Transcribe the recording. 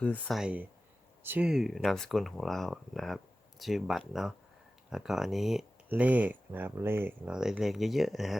คือใส่ ชื่อนามสกุลของเรานะครับ ชื่อบัตรเนาะ แล้วก็อันนี้เลขนะครับเลขเนาะเลขเยอะๆนะฮะ